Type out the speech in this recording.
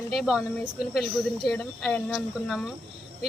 అంటే బోనం వేసుకుని పెళ్లి కూతురు చేయడం అవన్నీ అనుకున్నాము.